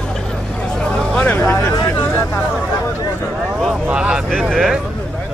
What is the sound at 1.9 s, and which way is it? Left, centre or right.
Hubbub, left.